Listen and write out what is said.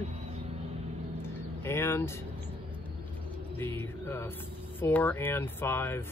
And the 4 and 5